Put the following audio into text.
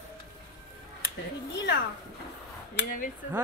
Lina. Lina, willst du?